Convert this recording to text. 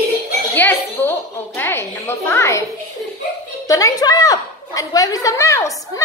Yes, Vũ. Okay, number 5. Tuấn Anh try up. And where is the mouse?